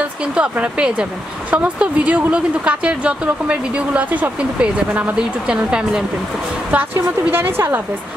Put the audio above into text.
কিন্তু আপনারা পেয়ে যাবেন। সমস্ত ভিডিওগুলো কিন্তু কাচের যত রকমের ভিডিওগুলো আছে সব কিন্তু পেয়ে যাবেন আমাদের YouTube channel family and friends. তো আজকের মতো বিদায় নিচ্ছি, আল্লাহ হাফেজ।